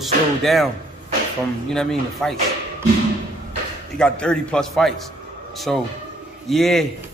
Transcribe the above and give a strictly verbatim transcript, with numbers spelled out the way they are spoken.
Slowed down from, you know what I mean, the fights. He got thirty plus fights. So, yeah.